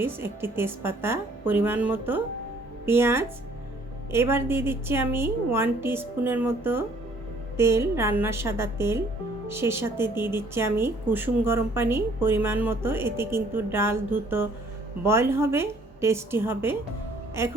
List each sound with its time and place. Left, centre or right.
0.0 s a woman's voice: centre